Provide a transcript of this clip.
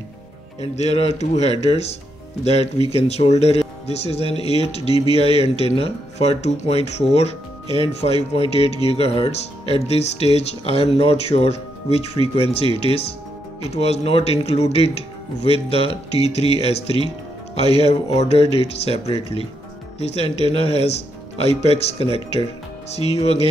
And there are two headers that we can solder. This is an 8 dBi antenna for 2.4 and 5.8 GHz. At this stage, I am not sure which frequency it is. It was not included with the T3S3. I have ordered it separately. This antenna has IPEX connector. See you again.